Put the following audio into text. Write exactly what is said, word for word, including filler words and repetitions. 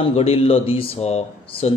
घडिल्लो दीस हो.